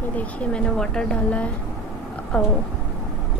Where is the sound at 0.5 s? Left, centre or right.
Centre.